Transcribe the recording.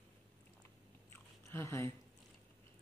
Hi.